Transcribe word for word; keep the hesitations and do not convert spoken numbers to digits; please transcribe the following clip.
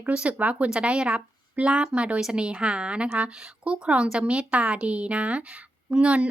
รู้สึกว่าคุณจะได้รับลาภมาโดยเสน่หานะคะ คู่ครองจะเมตตาดีนะ เงิน